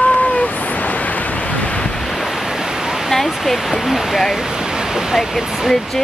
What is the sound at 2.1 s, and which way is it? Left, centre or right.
Waves, centre.